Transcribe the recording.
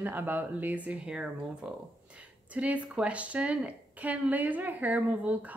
About laser hair removal. Today's question, can laser hair removal